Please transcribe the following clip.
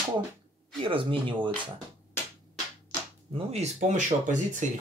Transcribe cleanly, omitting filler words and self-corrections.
И размениваются. Ну и с помощью оппозиции.